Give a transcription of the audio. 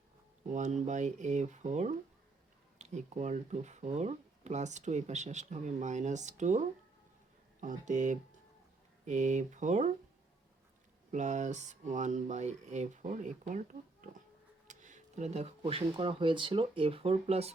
One by a four equal to four plus two, এই পাশে আসলে হবে মাইনাস টু। অতএব a four plus one by a four equal to two। তাহলে দেখো, কোশ্চেন করা হয়েছিল এ ফোর প্লাস।